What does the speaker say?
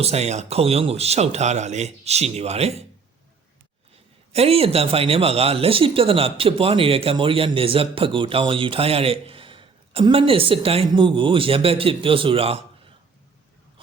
ဆိုင်ရာခုံရုံးကိုလျှောက်ထားတာလည်းရှိနေပါတယ်။အဲ့ဒီအတန်ဖိုင်ထဲမှာကလက်ရှိပြဿနာဖြစ်ပွားနေတဲ့ကမ္ဘောဒီးယားနယ်စပ်ဘက်ကိုတာဝန်ယူထားရတဲ့အမှတ်နှစ်စစ်တိုင်းမှူးကိုရံဘက်ဖြစ်ပြောဆိုတာ။